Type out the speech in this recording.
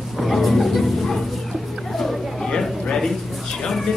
Get ready to jump in.